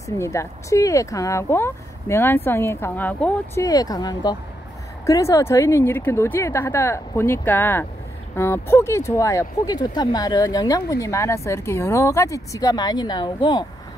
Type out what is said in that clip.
있습니다. 추위에 강하고 냉한성이 강하고 추위에 강한 거. 그래서 저희는 이렇게 노지에다 하다 보니까 폭이 좋아요. 폭이 좋단 말은 영양분이 많아서 이렇게 여러 가지 지가 많이 나오고.